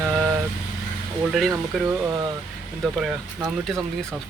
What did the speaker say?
Already നമുക്കൊരു എന്താ പറയുക, 400 സംതിങ്.